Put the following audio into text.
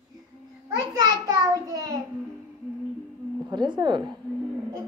What's that thousand? What is it?